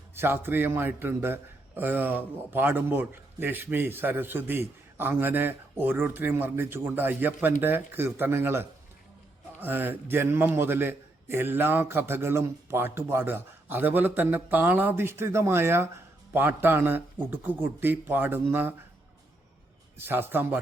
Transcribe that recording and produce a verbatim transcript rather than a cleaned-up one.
ശാസ്ത്രീയമായിട്ടുണ്ട്. പാടുമ്പോൾ ലക്ഷ്മി, സരസ്വതി, അങ്ങനെ ഓരോരുത്തരെയും വർണ്ണിച്ചുകൊണ്ട് അയ്യപ്പന്റെ കീർത്തനങ്ങൾ, ജന്മം മുതൽ എല്ലാ കഥകളും പാട്ട് പാടുക. അതേപോലെ തന്നെ താളാധിഷ്ഠിതമായ പാട്ടാണ് ഉടുക്കുകൊട്ടി പാടുന്ന ശാസ്താം പാട്ട്.